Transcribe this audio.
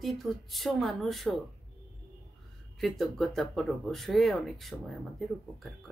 তুচ্ছ মানুষও কৃতজ্ঞতা পরবশ হয়ে অনেক সময় আমাদের উপকার করে।